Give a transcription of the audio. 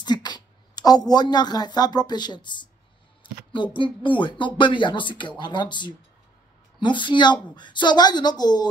Stick. Ọwọ nyaga fibroid patients. No gun gbu ẹ, no gbe mi ya no sick around you. No fian wu. So why you no go?